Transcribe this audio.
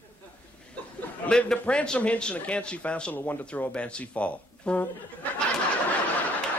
Lived a pransom hints and a cancy facile, a one to throw a bancy fall.